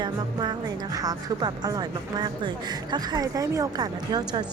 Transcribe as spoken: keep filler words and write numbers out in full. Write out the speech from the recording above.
มากๆเลยนะคะ คือแบบอร่อยมากๆเลย ถ้าใครได้มีโอกาสมาเที่ยวจอร์